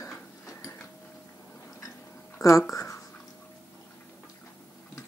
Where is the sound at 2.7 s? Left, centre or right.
Left.